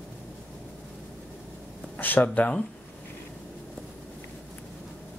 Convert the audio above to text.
Shut down.